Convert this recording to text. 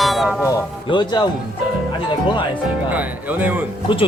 생각하고 여자운 있잖아요. 아직 내가 결혼 안 했으니까. 그러니까 연애운. 그렇죠.